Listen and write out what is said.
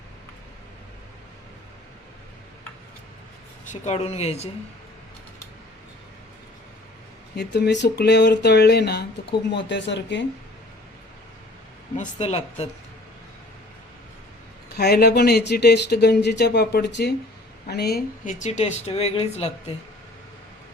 असे काढून घ्यायचे. हे तुम्ही सुकल्यावर तळले ना तर खूप मोत्यासारखे मस्त लागतात खायला पण. ह्याची टेस्ट गंजीच्या पापडची आणि ह्याची टेस्ट वेगळीच लागते.